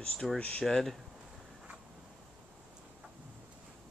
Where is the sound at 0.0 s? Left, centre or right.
Centre.